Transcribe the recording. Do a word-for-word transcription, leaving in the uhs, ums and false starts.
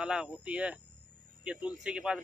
माला होती है। ये तुलसी के पास।